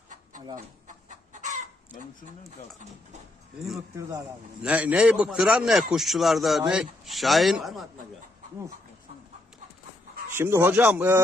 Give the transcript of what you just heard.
Ali abi. Ben uçurmuyorum ki aslında. Beni bıktırdı Ali abi. Neyi bıktıran ne kuşçularda ne? Şahin. Var mı atmaca? Uf. Şimdi hocam.